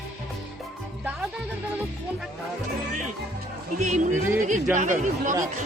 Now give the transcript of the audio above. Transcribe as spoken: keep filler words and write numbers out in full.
দাঁড়া দাঁড়া দাঁড়া দাঁড়া, ফোন রাখ। এই যে এই মুরগিগুলো দেখি গ্রামে দেখি ব্লগে।